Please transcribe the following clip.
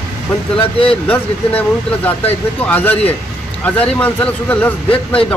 पण त्याला ते लस घेतली नाही म्हणून त्याला जाता येत नाही, तो आजारी आहे. आजारी माणसाला सुद्धा लस देत नाही.